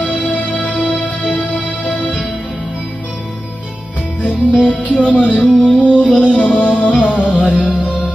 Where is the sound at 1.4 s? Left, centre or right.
Centre.